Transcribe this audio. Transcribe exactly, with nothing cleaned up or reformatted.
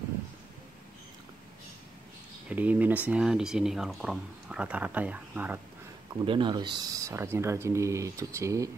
Jadi minusnya di sini kalau krom rata-rata ya ngaret. Kemudian harus rajin-rajin dicuci.